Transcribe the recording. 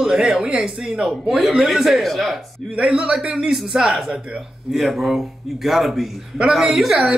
Hell, we ain't seen no boy. You little as hell. They look like they need some size out there. Yeah, bro. You gotta be. But I mean, you gotta.